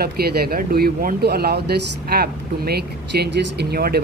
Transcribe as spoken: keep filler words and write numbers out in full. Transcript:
किया जाएगा, do you want to allow this app to make changes in your device.